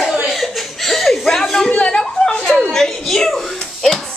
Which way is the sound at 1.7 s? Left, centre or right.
Centre.